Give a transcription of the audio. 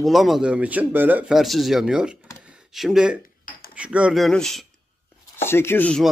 Bulamadığım için böyle fersiz yanıyor. Şimdi şu gördüğünüz 800 watt.